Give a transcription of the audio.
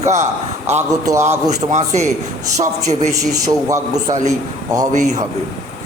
আগত আগস্ট মাসে সবচেয়ে বেশি সৌভাগ্যশালী হবেই হবে।